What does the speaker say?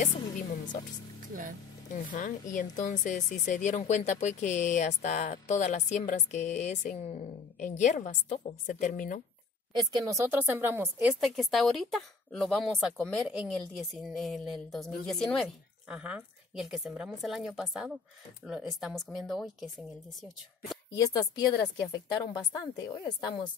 Eso vivimos nosotros. Claro. Ajá. Y entonces, si se dieron cuenta, pues que hasta todas las siembras que es en hierbas, todo se terminó. Es que nosotros sembramos este que está ahorita, lo vamos a comer en el 2019. Ajá. Y el que sembramos el año pasado, lo estamos comiendo hoy, que es en el 18. Y estas piedras que afectaron bastante, hoy estamos.